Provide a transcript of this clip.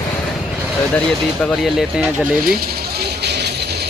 तो इधर ये दीपक और ये लेते हैं जलेबी।